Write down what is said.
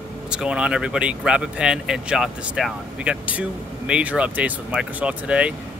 What's going on, everybody? Grab a pen and jot this down. We got two major updates with Microsoft today.